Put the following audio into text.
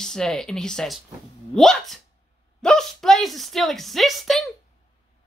And he says, "What? Those places still existing?"